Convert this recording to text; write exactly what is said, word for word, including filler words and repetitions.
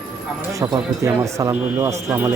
সবার প্রতি আমার সালাম রইল। আসসালামু আলাইকুম।